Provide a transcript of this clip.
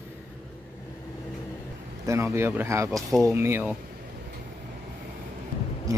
Then I'll be able to have a whole meal.